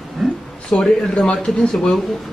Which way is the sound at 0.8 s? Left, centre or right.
Centre.